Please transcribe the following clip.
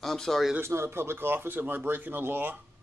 I'm sorry, is this not a public office? Am I breaking a law?